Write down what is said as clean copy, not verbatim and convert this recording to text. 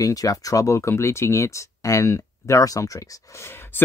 Going to have trouble completing it, and there are some tricks. So